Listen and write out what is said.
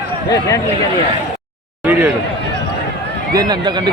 Video இது என்ன இந்த கண்டு?